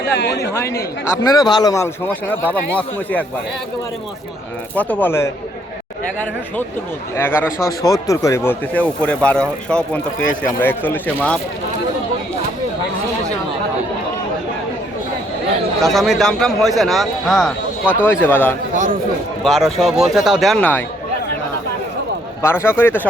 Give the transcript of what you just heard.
হয়নি। আপনারও ভালো মাল, সমস্যা না বাবা, মচমচি একবারে। একেবারে মস। হ্যাঁ, কত বলে? 1170 বলতে। 1170 করে বলতেছে, উপরে 1200 পর্যন্ত পেয়েছি আমরা। 41-এ মাপ। চাচামি দাম টাম হয়েছে না? হ্যাঁ। কত হয়েছে বাজার? 1200 বলছে, তাও দেন নাই। 1200 করে তো।